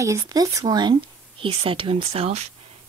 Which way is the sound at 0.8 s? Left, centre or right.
Right.